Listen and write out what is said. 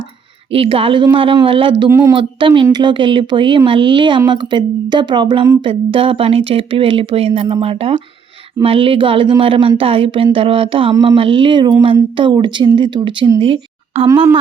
ఈ గాలి దుమారం వల్ల దుమ్ము మొత్తం ఇంట్లోకి వెళ్ళిపోయి మళ్ళీ అమ్మకు పెద్ద ప్రాబ్లం, పెద్ద పని చెప్పి వెళ్ళిపోయింది అన్నమాట. మళ్ళీ గాలి దుమారం అంతా ఆగిపోయిన తర్వాత అమ్మ మళ్ళీ రూమ్ అంతా ఉడిచింది, తుడిచింది. అమ్మ.